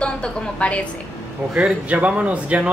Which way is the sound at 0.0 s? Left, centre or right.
Centre.